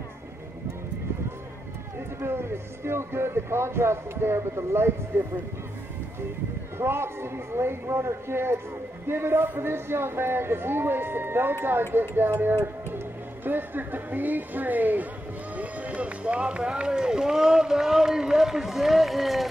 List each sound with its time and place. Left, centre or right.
2.1 s speech: right
6.8 s speech: right; by 19.4 s centre